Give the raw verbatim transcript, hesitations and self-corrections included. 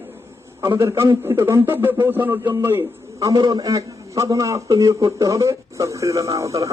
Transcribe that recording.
আমাদের কাঙ্ক্ষিত গন্তব্যে পৌঁছানোর জন্যই আমরণ এক সাধনা আত্মনিয়োগ করতে হবে।